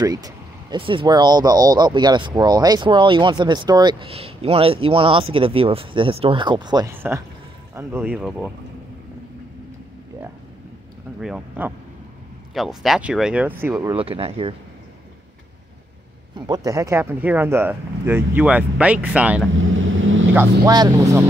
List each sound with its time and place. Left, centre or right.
0.0 s speech: centre
11.1 s speech: centre
13.9 s speech: right
16.3 s speech: centre
19.5 s vehicle: right
20.3 s speech: centre